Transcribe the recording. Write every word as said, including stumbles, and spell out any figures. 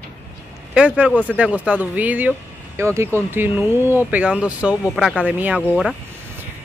Eu espero que você tenha gostado do vídeo. Eu aqui continuo pegando sol, vou pra academia agora.